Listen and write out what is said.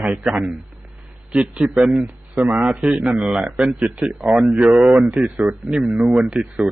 กัน จิตที่เป็นสมาธินั่นแหละ เป็นจิตที่อ่อนโยนที่สุด นิ่มนวลที่สุด